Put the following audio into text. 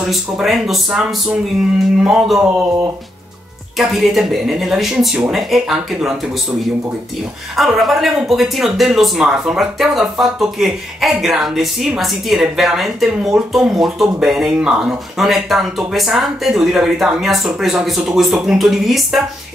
Riscoprendo Samsung in modo capirete bene nella recensione e anche durante questo video un pochettino. Allora, parliamo un pochettino dello smartphone. Partiamo dal fatto che è grande, sì, ma si tiene veramente molto molto bene in mano. Non è tanto pesante, devo dire la verità, mi ha sorpreso anche sotto questo punto di vista.